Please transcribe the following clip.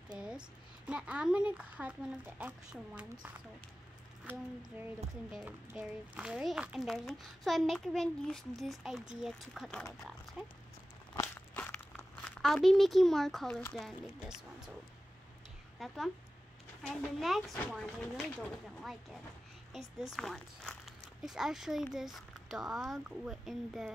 This. Now I'm gonna cut one of the extra ones so don't very looks very, very, very embarrassing. So I make use this idea to cut all of that. Okay. I'll be making more colors than like this one. So that one. And the next one, I really don't even like it, is this one. It's actually this dog in the